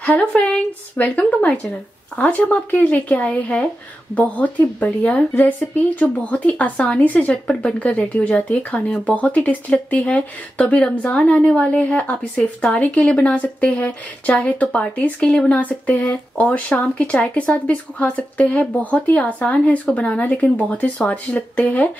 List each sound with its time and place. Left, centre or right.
0.0 s a woman's voice: centre